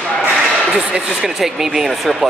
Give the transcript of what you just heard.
It's just going to take me being in a surplus.